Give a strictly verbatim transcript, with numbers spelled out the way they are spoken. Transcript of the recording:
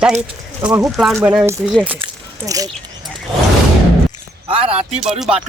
હવે હું પ્લાન બનાવે જોઈએ છે. આ રાતી બધું બાટલું.